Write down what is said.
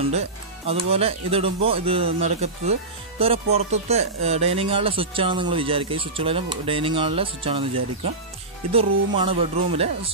അതുപോലെ ഇതിടുമ്പോൾ ഇത് നടക്കത്തത് ഇതുവരെ പുറത്തത്തെ ഡൈനിങ് ഹാളിലെ സ്വിച്ചാണെന്ന് നിങ്ങൾ വിചാരിക്കുക. ഈ സ്വിച്ചുകളെല്ലാം ഡൈനിങ് ഹാളിലെ സ്വിച്ചാണെന്ന് വിചാരിക്കുക. ഇത് റൂമാണ്, ബെഡ്റൂമിലെ.